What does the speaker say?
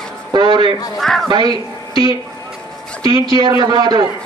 और भाई तीन चेयर लगवा दो।